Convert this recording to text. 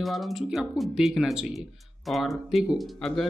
वाला हूँ जो कि आपको देखना चाहिए। और देखो, अगर